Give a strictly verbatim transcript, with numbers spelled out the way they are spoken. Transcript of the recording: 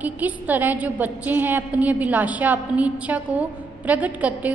कि किस तरह जो बच्चे हैं अपनी अभिलाषा, अपनी इच्छा को प्रकट करते।